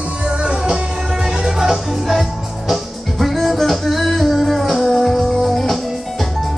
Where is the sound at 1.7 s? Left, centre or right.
Centre.